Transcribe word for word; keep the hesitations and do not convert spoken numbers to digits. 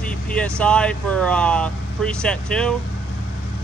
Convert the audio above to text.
P S I for uh, preset two.